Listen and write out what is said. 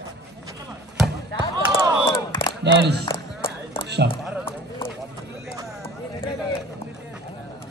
Shot.